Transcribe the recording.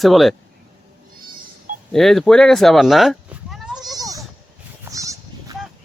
বলে এই যে পড়ে গেছে আবার না।